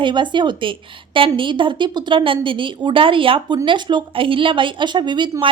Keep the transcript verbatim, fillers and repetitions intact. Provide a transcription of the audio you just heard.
रहिवासी होते. त्यांनी धरतीपुत्र नंदिनी, उडारिया, पुण्यश्लोक अहिल्याबाई अशा विविध.